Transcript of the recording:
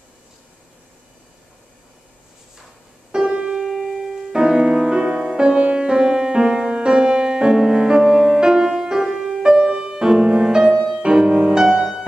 (no speech)